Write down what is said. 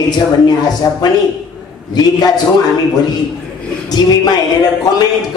भन्ने आशा पनि लिएका छौँ। हामी भोलि टिभीमा हेरेर कमेन्ट।